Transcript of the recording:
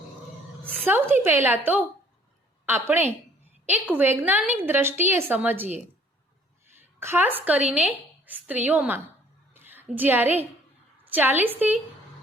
સૌથી પહેલાં તો આપણે એક વૈજ્ઞાનિક દ્રષ્ટિએ સમજીએ, ખાસ કરીને સ્ત્રીઓમાં જ્યારે 40થી